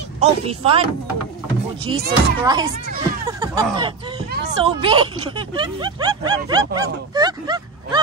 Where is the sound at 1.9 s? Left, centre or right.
Centre.